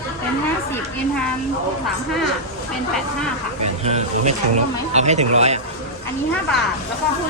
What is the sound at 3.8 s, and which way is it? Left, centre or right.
Speech, centre.